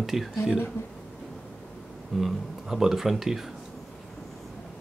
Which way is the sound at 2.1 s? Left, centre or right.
Centre.